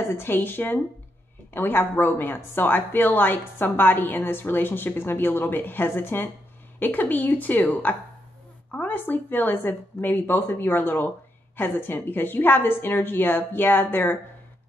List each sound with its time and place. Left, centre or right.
0.1 s a woman's voice: left